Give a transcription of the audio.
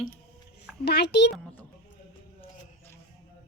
বাটি। মতো।